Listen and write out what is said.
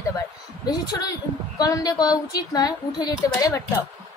পারে। বেশি ছোট কলম দিয়ে করা উচিত নয়, উঠে যেতে পারে, বাট তাও।